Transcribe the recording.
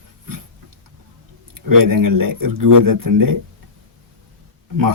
വേദങ്ങളിലെ ഋഗ്വേദത്തിന്റെ.